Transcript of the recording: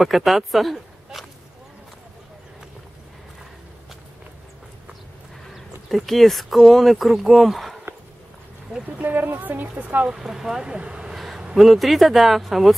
Покататься. Такие склоны кругом. Ну, тут, наверное, в самих-то скалах прохладно. Внутри-то да, а вот.